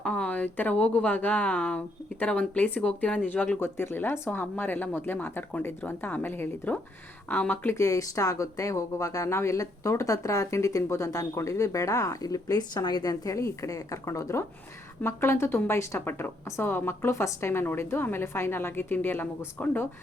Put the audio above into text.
ಈ ಥರ ಹೋಗುವಾಗ ಈ ಥರ ಒಂದು ಪ್ಲೇಸಿಗೆ ಹೋಗ್ತೀವಿ ಅನ್ನೋದು ನಿಜವಾಗ್ಲೂ ಗೊತ್ತಿರಲಿಲ್ಲ. ಸೊ ಅಮ್ಮರೆಲ್ಲ ಮೊದಲೇ ಮಾತಾಡ್ಕೊಂಡಿದ್ರು ಅಂತ ಆಮೇಲೆ ಹೇಳಿದರು. ಮಕ್ಕಳಿಗೆ ಇಷ್ಟ ಆಗುತ್ತೆ ಹೋಗುವಾಗ. ನಾವೆಲ್ಲ ತೋಟದ ಹತ್ರ ತಿಂಡಿ ತಿನ್ಬೋದು ಅಂತ ಅಂದ್ಕೊಂಡಿದ್ವಿ. ಬೇಡ, ಇಲ್ಲಿ ಪ್ಲೇಸ್ ಚೆನ್ನಾಗಿದೆ ಅಂತ ಹೇಳಿ ಈ ಕಡೆ ಕರ್ಕೊಂಡೋದ್ರು. ಮಕ್ಕಳಂತೂ ತುಂಬ ಇಷ್ಟಪಟ್ಟರು. ಸೊ ಮಕ್ಕಳು ಫಸ್ಟ್ ಟೈಮೇ ನೋಡಿದ್ದು. ಆಮೇಲೆ ಫೈನಲ್ ಆಗಿ ತಿಂಡಿ ಎಲ್ಲ ಮುಗಿಸ್ಕೊಂಡು.